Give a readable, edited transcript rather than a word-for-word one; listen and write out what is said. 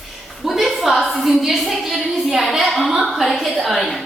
Bu defa sizin dirsekleriniz yerde ama hareket aynı.